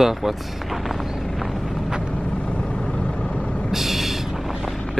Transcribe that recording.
اخوات.